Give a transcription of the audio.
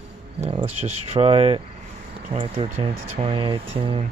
Yeah, let's just try it. 2013 to 2018.